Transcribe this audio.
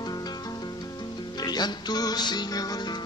E a tu Signore.